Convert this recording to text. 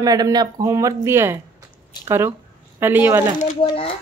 Madam ने आपको homework दिया है, करो पहले ये वाला। बोला।